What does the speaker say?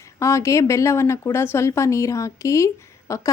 ಹಾಗೆ ಬೆಲ್ಲವನ್ನು ಕೂಡ ಸ್ವಲ್ಪ ನೀರು ಹಾಕಿ.